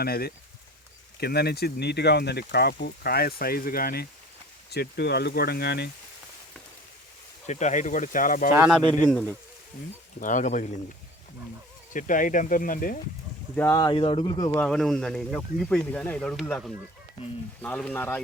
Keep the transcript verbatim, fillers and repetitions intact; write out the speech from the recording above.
అనేది కింద నుంచి నీట్గా ఉందండి. కాపు, కాయ సైజు కానీ, చెట్టు అల్లుకోవడం కానీ, చెట్టు హైట్ కూడా చాలా బాగా చాలా పెరిగిందండి, ఉమ్. బాగా పగిలింది. ఉమ్. చెట్టు హైట్ ఎంత ఉందండి? ఇది ఆ ఐదు అడుగులకు బాగానే ఉందండి. ఇంకా కుంగిపోయింది కానీ ఐదు అడుగుల దాకా ఉంది. ఉమ్. నాలుగున్నర.